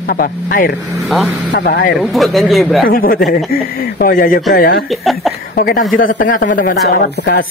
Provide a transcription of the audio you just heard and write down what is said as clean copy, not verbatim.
Apa? Air? Hah? Apa air? Rumput kan zebra. Rumput ya. Oh ya zebra ya. Oke, 6,5 juta teman-teman. Alamat Bekasi.